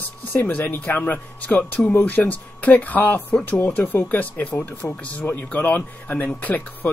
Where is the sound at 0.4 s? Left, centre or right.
Left.